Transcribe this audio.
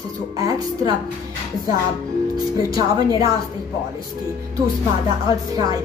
Su ekstra za sprečavanje raznih bolesti. Tu spada Alzheimer.